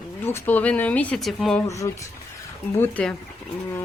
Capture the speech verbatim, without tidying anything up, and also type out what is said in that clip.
Двох з половиною місяців можуть бути.